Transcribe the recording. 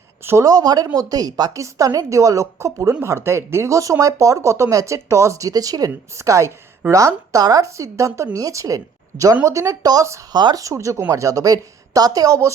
16 ওভারের মধ্যেই পাকিস্তানের দেওয়া লক্ষ্য পূরণ ভারতের। দীর্ঘ সময় পর গত ম্যাচে টস জিতেছিলেন স্কাই, রান তাড়ার সিদ্ধান্ত নিয়েছিলেন। জন্মদিনের টস হার সূর্যকুমার যাদবের, তাতে অবশ্য।